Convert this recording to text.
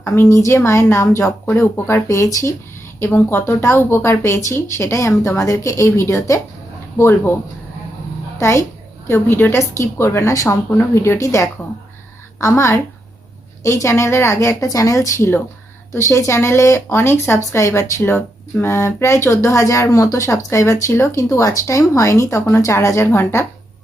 আমি নিজে মায়ের নাম জপ করে উপকার পেয়েছি এবং কতটা উপকার পেয়েছি সেটাই আমি তোমাদেরকে এই ভিডিওতে বলবো। তাই কেউ ভিডিওটা স্কিপ করবে না, সম্পূর্ণ ভিডিওটি দেখো। আমার এই চ্যানেলের আগে একটা চ্যানেল ছিল, তো সেই চ্যানেলে অনেক সাবস্ক্রাইবার ছিল, প্রায় 14,000 মতো সাবস্ক্রাইবার ছিল, কিন্তু ওয়াচ টাইম হয়নি তখনও 4,000 ঘন্টা।